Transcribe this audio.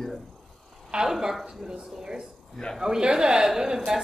I would market to middle schoolers. Yeah. Oh, yeah. They're the best.